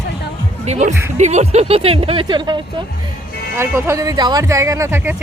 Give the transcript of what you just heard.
Divorce divorce সেন্টারে চলে আসো। আর কোথাও যদি যাওয়ার জায়গা না থাকে।